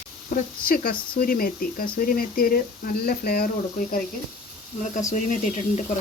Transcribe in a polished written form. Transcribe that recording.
കുറച്ച് കസൂരി മേത്തി. കസൂരി മേത്തി ഒരു നല്ല ഫ്ലേവർ കൊടുക്കും ഈ കറിക്ക്. നമ്മൾ കസൂരി മേത്തി ഇട്ടിട്ടുണ്ട്.